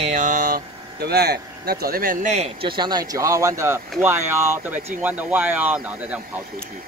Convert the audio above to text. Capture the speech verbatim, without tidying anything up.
哦，对不对？那左那边内就相当于九号弯的外哦，对不对？进弯的外哦，然后再这样抛出去。